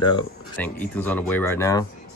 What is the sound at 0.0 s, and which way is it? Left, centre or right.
Speech, centre.